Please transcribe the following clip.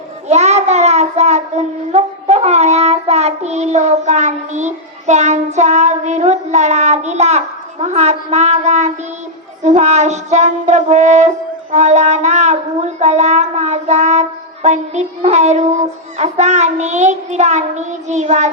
या त्रासातून मुक्त होण्यासाठी लोकांनी त्यांच्या विरुद्ध लढा दिला. महात्मा गांधी, सुभाषचंद्र बोस, मौलाना अबुल कलाम आझाद, पंडित नेहरू असा अनेक वीरांनी जीवा.